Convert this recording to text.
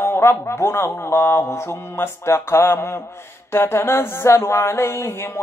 ربنا الله ثم استقاموا تتنزل عليهم.